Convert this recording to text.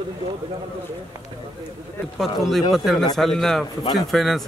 21-22ನೇ ಸಾಲಿನ 15 ಫೈನಾನ್ಸ್.